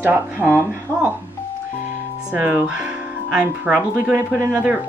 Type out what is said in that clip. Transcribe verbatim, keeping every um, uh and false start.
dot com haul. So I'm probably going to put another